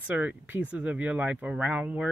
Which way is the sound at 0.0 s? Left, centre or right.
Right.